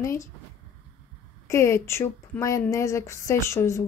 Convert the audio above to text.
Кетчуп, майонезик, все, що.